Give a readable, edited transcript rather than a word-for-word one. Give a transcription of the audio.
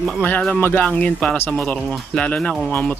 Masyadong magaang yun para sa motor mo. Lalo na kung ang motor